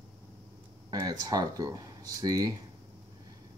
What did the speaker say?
It's hard to see.